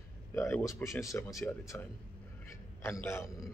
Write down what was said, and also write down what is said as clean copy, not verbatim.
Yeah, he was pushing 70 at the time. And